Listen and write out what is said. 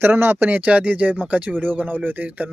मित्रांनो, आपण याच्या आधी जे मकाचे व्हिडिओ बनवले होते त्यांना.